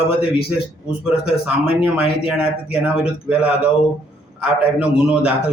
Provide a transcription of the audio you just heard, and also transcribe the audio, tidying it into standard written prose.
બાબતે વિશેષ પૂછપરછ કરી સામાન્ય માહિતી એણે આપી કે એના વિરુદ્ધ પહેલાં અગાઉ આ ટાઈપનો ગુનો દાખલ.